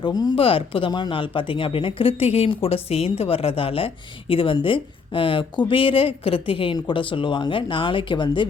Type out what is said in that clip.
ரொம்ப அற்புதமான நாள் பார்த்திங்க அப்படின்னா கிருத்திகையும் கூட சேர்ந்து வர்றதால இது வந்து குபேர கிருத்திகைன்னு கூட சொல்லுவாங்க. நாளைக்கு வந்து.